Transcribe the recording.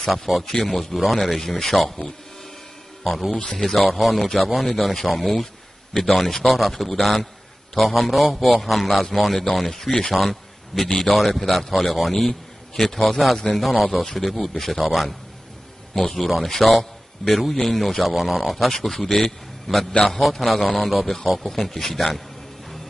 سفاکی مزدوران رژیم شاه بود. آن روز هزارها نوجوان دانش آموز به دانشگاه رفته بودند تا همراه با همرزمان دانشجویشان به دیدار پدر طالقانی که تازه از زندان آزاد شده بود بشتابند. مزدوران شاه به روی این نوجوانان آتش گشوده و دهها تن از آنان را به خاک و خون کشیدند.